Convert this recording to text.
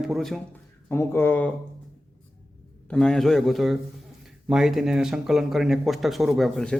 પૂરું થયું. અમુક તમે અહીંયા જોઈ શકો તો માહિતીને સંકલન કરીને કોષ્ટક સ્વરૂપે આપેલ છે.